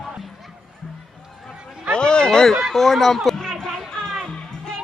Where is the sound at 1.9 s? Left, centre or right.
Left.